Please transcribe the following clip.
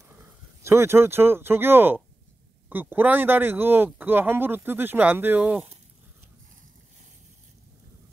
저기요. 그 고라니 다리 그거 함부로 뜯으시면 안 돼요.